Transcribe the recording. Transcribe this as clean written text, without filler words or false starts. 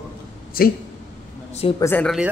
Sí, pues en realidad.